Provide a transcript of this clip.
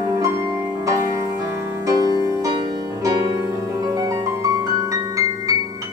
(no speech)